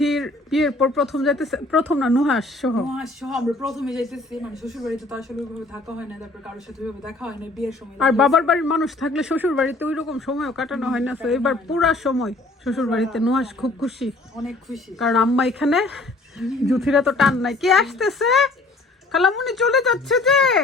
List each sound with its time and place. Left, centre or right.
0.0 s speech: centre
6.8 s speech: centre